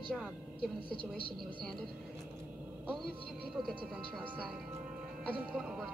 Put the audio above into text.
Job, given the situation he was handed. Only a few people get to venture outside. I've important work.